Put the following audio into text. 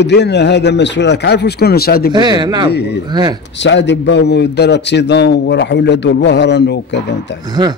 بودين هذا مسؤول، راك عارف شكون سعدي بودين؟ إيه نعم. إيه. سعدي با دار accident وراح ولادو الوهران وكذا وتاع.